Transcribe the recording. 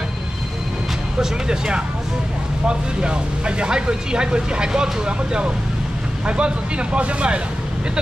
我想欲食啥？花枝条，还是海龟子？海龟子、海瓜子，人要食无？海瓜子这两包啥卖啦？你。